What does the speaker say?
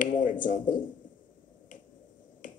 One more example.